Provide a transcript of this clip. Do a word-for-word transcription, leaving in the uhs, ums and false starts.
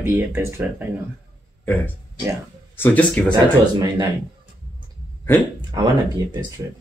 Be a best rapper, you know. Yes. Yeah. So just give us a line. That Was my line. Hey? I wanna be a best rapper.